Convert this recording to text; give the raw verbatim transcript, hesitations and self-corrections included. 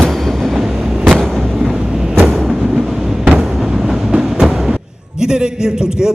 Giderek bir tutkuya